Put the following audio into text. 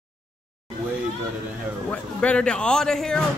Way better than Harold's. What, better than all the Harold's?